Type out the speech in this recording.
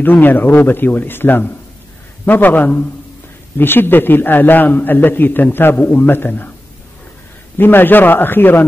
دنيا العروبة والإسلام، نظرا لشدة الآلام التي تنتاب أمتنا لما جرى أخيرا.